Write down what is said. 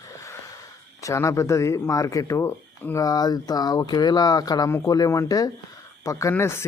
చాలా పెద్దది మార్కెట్. ఇంకా అది ఒకవేళ అక్కడ అమ్ముకోలేమంటే పక్కనే.